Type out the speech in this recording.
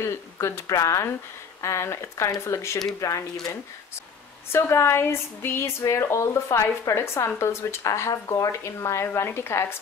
Good brand, and it's kind of a luxury brand even. So guys, these were all the 5 product samples which I have got in my Vanity Kayaks.